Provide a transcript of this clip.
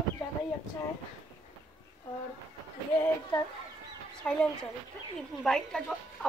ज़्यादा ही अच्छा है। और ये है इसका साइलेंसर, बाइक का जो।